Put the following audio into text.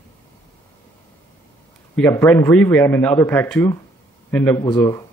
We got Brandon Grieve. We had him in the other pack too. And that was a